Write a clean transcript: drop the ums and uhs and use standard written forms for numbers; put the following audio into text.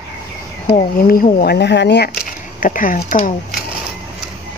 โหยังมีหัวนะคะเนี่ยกระถางเก่า